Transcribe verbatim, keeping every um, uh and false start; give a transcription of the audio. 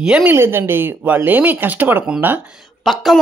ఏమీ లేదండి, వాళ్ళు ఏమీ కష్టపడకుండా పక్క.